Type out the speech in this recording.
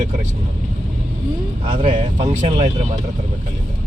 Decoration. ಆದರೆ function ಎಲ್ಲ ಇದ್ರೆ ಮಾತ್ರ ತರಬೇಕು ಅಲ್ಲಿಂದ.